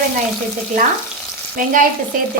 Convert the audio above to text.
வெங்காயம் சேர்த்துக்கலாம். வெங்காயத்தை சேர்த்து.